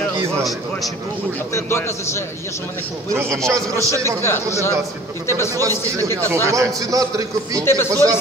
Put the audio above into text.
Ваші доводи. А те докази вже є, що мене купили. Другу часть грошей Про що ти кажеш, вам ніхто не а? дасть від І в тебе БПП. Вони вас совість є таке кинуть. казати. Вам ціна 3 копійки, У тебе базар. совість.